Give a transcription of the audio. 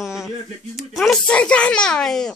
¿Cómo se llama?